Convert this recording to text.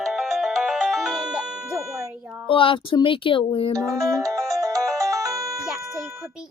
And don't worry, y'all. Oh, I have to make it land on him. Yeah, so you could be.